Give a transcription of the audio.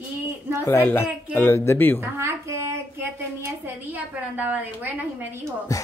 Y no sé qué, de vivo. Ajá, qué tenía ese día, pero andaba de buenas y me dijo,